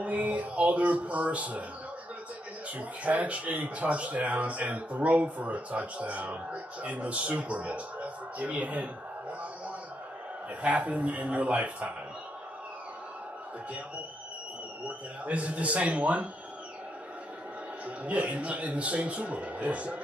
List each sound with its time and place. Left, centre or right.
0.0 s speech: right
2.8 s speech: right
10.6 s speech: right
14.9 s speech: right
17.8 s speech: right